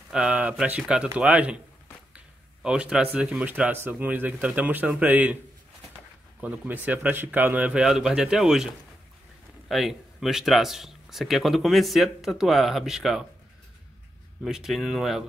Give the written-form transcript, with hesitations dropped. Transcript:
A praticar tatuagem. Olha os traços aqui, meus traços. Alguns aqui, tava até mostrando pra ele. Quando eu comecei a praticar no Eva, eu guardei até hoje. Aí, meus traços. Isso aqui é quando eu comecei a tatuar, a rabiscar, ó. Meus treinos no Eva.